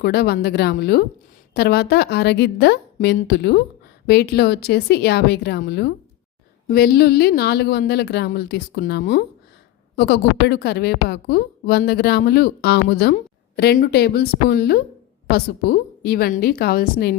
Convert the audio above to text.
కూడా 100 గ్రాములు. తర్వాత అరగిద్ద మెంతులు వెయిట్లో వచ్చేసి 50 గ్రాములు. వెల్లుల్లి 400 గ్రాములు తీసుకున్నాము. ఒక గుప్పెడు కరివేపాకు, 100 గ్రాములు ఆముదం, 2 టేబుల్ స్పూన్లు పసుపు. ఇవండి కావాల్సిన.